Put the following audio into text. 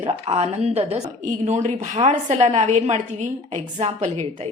ಆನಂದದ. ಈಗ ನೋಡ್ರಿ, ಬಹಳ ಸಲ ನಾವೇನ್ ಮಾಡ್ತೀವಿ, ಎಕ್ಸಾಂಪಲ್ ಹೇಳ್ತಾ.